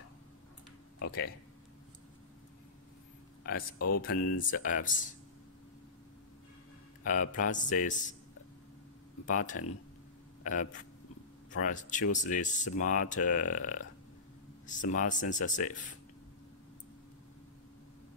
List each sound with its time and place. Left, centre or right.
0.9 s speech: left
3.7 s speech: left
4.4 s speech: left
7.1 s speech: left
9.2 s speech: left